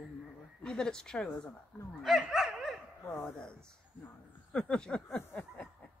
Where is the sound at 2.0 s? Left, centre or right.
Centre.